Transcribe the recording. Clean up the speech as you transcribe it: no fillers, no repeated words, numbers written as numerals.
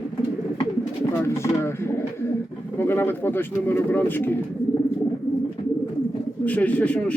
Także mogę nawet podać numer obrączki. 60.